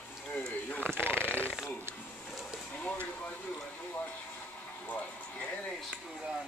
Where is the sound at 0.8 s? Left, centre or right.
Right.